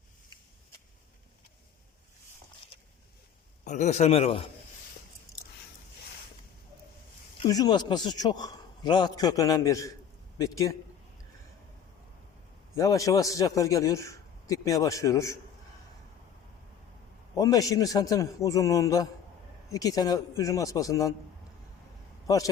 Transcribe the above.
Arkadaşlar merhaba. Üzüm asması çok rahat köklenen bir bitki. Yavaş yavaş sıcaklar geliyor. Dikmeye başlıyoruz. 15-20 santim uzunluğunda iki tane üzüm asmasından parça.